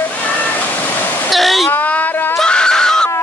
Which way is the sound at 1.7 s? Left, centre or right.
Left.